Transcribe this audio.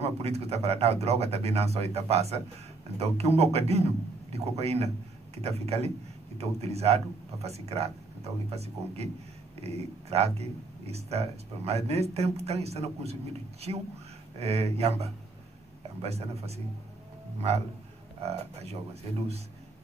Polítiku ta fala, nau, droga ta bin nan so i ta pasa. Então, ki un bokadinhu di kokaína ki ta fika li, i ta utilizadu pa fasi crack. Então, i fasi com ki crack sta, mas nes tempu tan i sta na konsumidu tchiu yamba. Yamba sta na fasi mal a jovens. É dus.